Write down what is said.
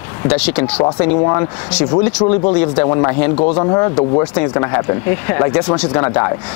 That she can trust anyone. She really truly believes that when my hand goes on her, the worst thing is gonna happen. Yeah. Like that's when she's gonna die.